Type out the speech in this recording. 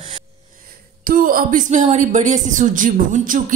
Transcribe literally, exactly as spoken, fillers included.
तो अब इसमें हमारी बढ़िया सी सूजी भून चुकी।